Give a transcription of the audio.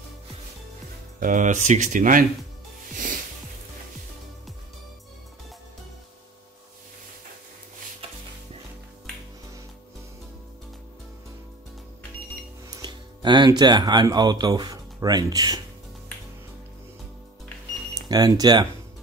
69. And yeah, I'm out of range. And yeah,